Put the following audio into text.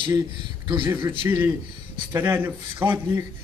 Którzy wrócili z terenów wschodnich.